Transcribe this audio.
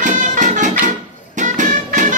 (no speech)